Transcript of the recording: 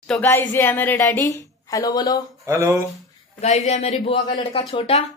तो गाइस ये है मेरे डैडी, हेलो बोलो। हेलो। गाइस ये है मेरी बुआ का लड़का छोटा।